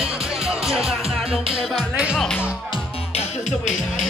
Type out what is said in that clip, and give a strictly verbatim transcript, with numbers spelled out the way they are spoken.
Don't care about now, don't care about later. That's just the way that I